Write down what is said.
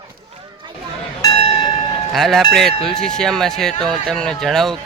હાલ આપણે તુલસી શ્યામમાં છે, તો હું તમને જણાવું.